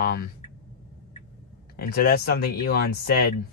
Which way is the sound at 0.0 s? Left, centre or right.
Left.